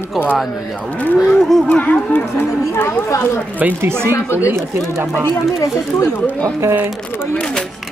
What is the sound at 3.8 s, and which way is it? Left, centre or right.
Speech, right.